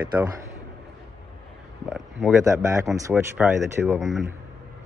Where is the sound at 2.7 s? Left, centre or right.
Centre.